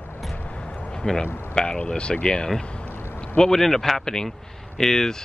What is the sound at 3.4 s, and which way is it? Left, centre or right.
Speech, centre.